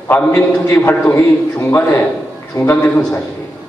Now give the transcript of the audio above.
반민특위 활동이 중간에 중단된 건 사실이에요.